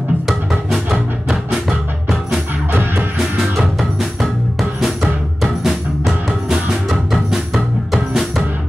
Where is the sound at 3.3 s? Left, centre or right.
Centre.